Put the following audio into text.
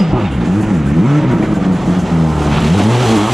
(no speech)